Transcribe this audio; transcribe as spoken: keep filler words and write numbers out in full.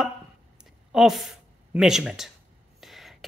Of measurement.